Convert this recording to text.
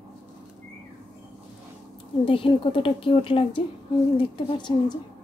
দেখেন কতটা কিউট লাগছে, দেখতে পাচ্ছেন এই যে।